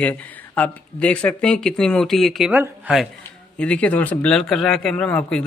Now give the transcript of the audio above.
है। आप देख सकते हैं कितनी मोटी ये केबल है। ये देखिए थोड़ा सा ब्लर कर रहा है कैमरा, मैं आपको।